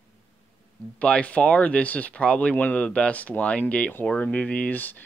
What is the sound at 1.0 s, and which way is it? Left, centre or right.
Speech, centre.